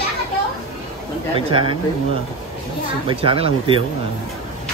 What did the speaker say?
Bánh tráng đúng rồi. Bánh tráng này là hủ tiếu mà.